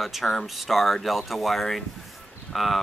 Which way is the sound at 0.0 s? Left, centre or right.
Centre.